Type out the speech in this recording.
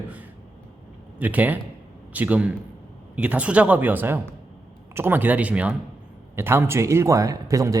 이렇게 지금 이게 다 수작업이어서요. 조금만 기다리시면 다음 주에 일괄 배송돼.